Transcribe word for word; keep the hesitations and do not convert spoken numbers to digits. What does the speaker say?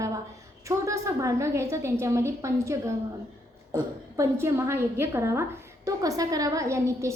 करावा. छोटंसं भांडं घ्यायचं, त्यांच्यामध्ये पंच पंचमहायज्ञ करावा. तो कसा करावा या नित्य.